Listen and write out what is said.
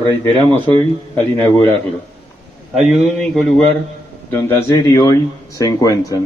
Reiteramos hoy al inaugurarlo. Hay un único lugar donde ayer y hoy se encuentran.